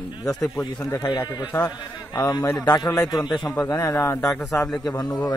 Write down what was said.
जस्तै पोजिसन देखाइराखेको छ। मैले डाक्टरलाई तुरन्तै सम्पर्क गरेँ। डाक्टर साहबले के भन्नुभयो।